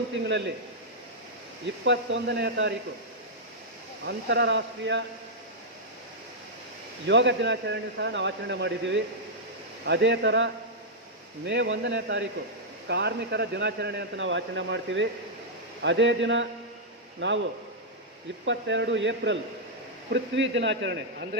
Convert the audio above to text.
ತಿಂಗಳಲ್ಲಿ 21ನೇ ತಾರೀಕು ಅಂತಾರಾಷ್ಟ್ರೀಯ ಯೋಗ ದಿನಾಚರಣೆ ಸಹ ನಾವು ಆಚರಣೆ ಮಾಡಿದ್ದೀವಿ. ಅದೇ ಥರ ಮೇ 1ನೇ ತಾರೀಕು ಕಾರ್ಮಿಕರ ದಿನಾಚರಣೆ ಅಂತ ನಾವು ಆಚರಣೆ ಮಾಡ್ತೀವಿ. ಅದೇ ದಿನ ನಾವು 22 ಏಪ್ರಿಲ್ ಪೃಥ್ವಿ ದಿನಾಚರಣೆ ಅಂದರೆ.